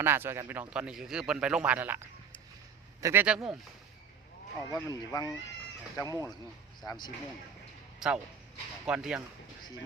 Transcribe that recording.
นาช่วยกันพี่น้องตอนนี้ก็คือเพิ่นไปโรงพยาบาลนั่นล่ะตั้งแต่จักโมง เอาว่ามันอยู่วังจังโมงหรือ3-4 โมง เช้าก่อนเที่ยง 4